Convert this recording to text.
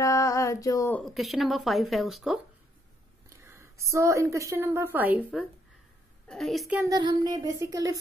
जो question number 5 है उसको। So in question number 5 इसके अंदर हमने बेसिकली